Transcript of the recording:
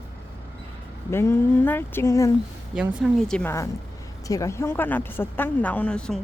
맨날 찍는 영상이지만 제가 현관 앞에서 딱 나오는 순간.